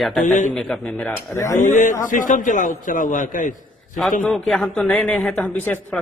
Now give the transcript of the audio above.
जाता है ताकि मेकअप में मेरा रहे। तो ये सिस्टम चला हुआ है क्या? अब तो क्या, हम तो नए नए हैं तो हम विशेष थोड़ा।